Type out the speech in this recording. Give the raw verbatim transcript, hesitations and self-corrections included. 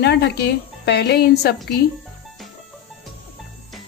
बिना ढके पहले इन सब की।